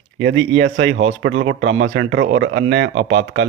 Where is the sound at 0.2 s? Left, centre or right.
Right.